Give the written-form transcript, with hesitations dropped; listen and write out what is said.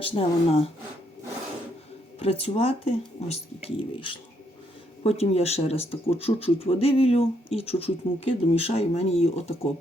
Почне вона працювати, ось скільки її вийшло. Потім я ще раз таку чуть-чуть води вілю і чуть-чуть муки домішаю, в мене її отако.